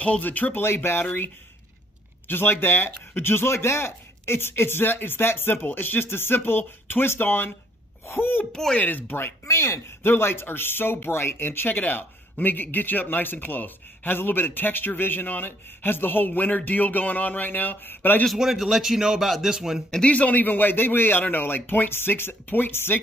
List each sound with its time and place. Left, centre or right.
0.0 s a man's voice: left
8.0 s speech: left
8.7 s a man's voice: left
9.5 s speech: left
9.8 s a man's voice: left
18.4 s speech: centre
20.1 s speech: left